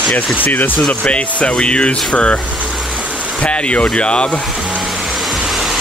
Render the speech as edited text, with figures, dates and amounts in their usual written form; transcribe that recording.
You guys can see this is the base that we use for patio job.